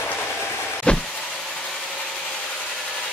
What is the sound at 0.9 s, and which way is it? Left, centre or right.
Vehicle, centre.